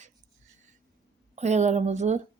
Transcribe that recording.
Oyalarımızı.